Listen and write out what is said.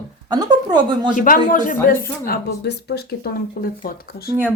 А ну попробуй, може, то Хіба може якось. без А нічого не або без пишки, то нам коли фоткаш. Ні.